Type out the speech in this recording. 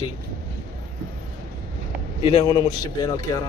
إلى هنا متتبعينا الكرام.